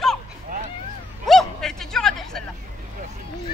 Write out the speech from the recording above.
Ouh, elle était dure à dire celle-là.